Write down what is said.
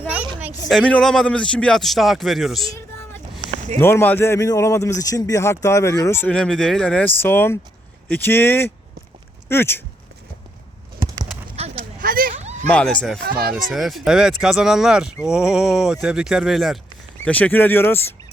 Emin olamadığımız için bir atış daha hak veriyoruz. Normalde emin olamadığımız için bir hak daha veriyoruz. Önemli değil. Enes son 2 3. Hadi. Maalesef, maalesef. Evet, kazananlar. Oo, tebrikler beyler. Teşekkür ediyoruz.